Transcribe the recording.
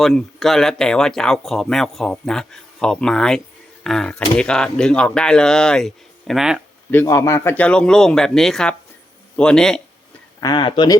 ก็แล้วแต่ว่าจะเอาขอบไม่เอาขอบนะ ขอบไม้ คันนี้ก็ดึงออกได้เลยเห็นไหมดึงออกมาก็จะโล่งๆแบบนี้ครับ ตัวนี้ ตัวนี้